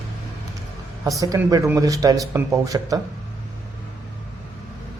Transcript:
हा second बेडरूममधील styles पण पाहू शकता.